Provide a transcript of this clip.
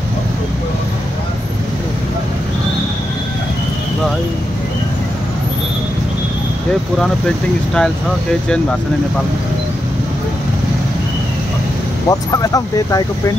ल है, केही पुरानो पेन्टिङ स्टाइल छ, केही चेन्ज भएको छैन नेपालमा। बच्चा बेलामा त्यही टाइपको पेन्ट।